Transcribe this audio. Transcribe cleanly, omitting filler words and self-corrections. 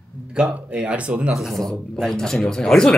が、ありそうでなさそうなライン確かにありそうで。